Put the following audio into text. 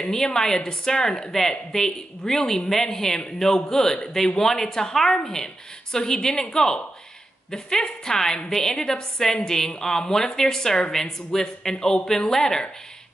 Nehemiah discerned that they really meant him no good. They wanted to harm him, so he didn't go. The fifth time, they ended up sending one of their servants with an open letter.